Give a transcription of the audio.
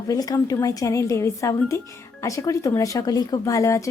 Welcome to my channel David Srabanti. আশা করি তোমরা সকলেই খুব ভালো আছো।